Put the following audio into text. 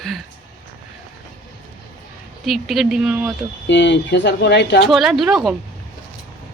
টিকটিকের ডিমের মতো। খেসার কড়াইটা। ছোলা দুরকম।